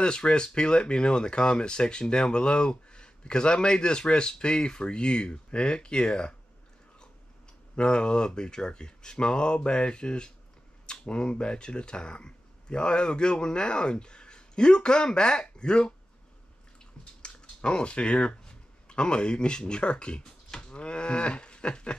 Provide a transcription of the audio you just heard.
This recipe, let me know in the comment section down below, because I made this recipe for you. Heck yeah. I love beef jerky. Small batches, one batch at a time. Y'all have a good one now, and you come back. Yeah. I'm gonna sit here. I'm gonna eat me some jerky.